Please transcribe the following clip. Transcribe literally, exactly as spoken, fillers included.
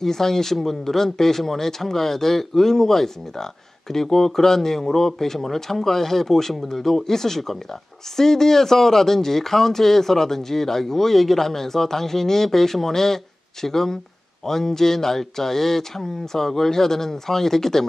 이상이신 분들은 배심원에 참가해야 될 의무가 있습니다. 그리고 그러한 내용으로 배심원을 참가해 보신 분들도 있으실 겁니다. City에서라든지 카운티에서라든지 라고 얘기를 하면서 당신이 배심원에 지금 언제 날짜에 참석을 해야 되는 상황이 됐기 때문에.